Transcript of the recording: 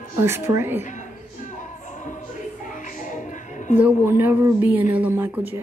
Us pray. There will never be another Michael Jackson.